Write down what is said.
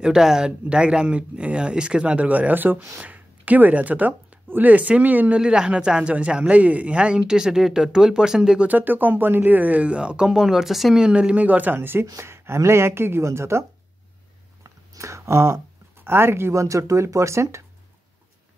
एउटा diagram sketch मात्र गरे हो। सो के भइरहेछ त, उसले सेमी एनुअली राख्न चाहन्छ भने चाहिँ हामीलाई यहाँ इन्ट्रेस्ट रेट 12% दिएको छ, त्यो कम्पनीले कम्पाउन्ड गर्छ, सेमी एनुअलीमै गर्छ भनेपछि हामीलाई यहाँ के गिभन छ त, are given छ 12%।